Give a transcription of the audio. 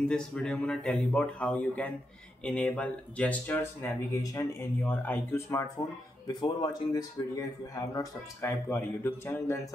In this video, I'm gonna tell you about how you can enable gestures navigation in your iQOO smartphone. Before watching this video, if you have not subscribed to our YouTube channel, then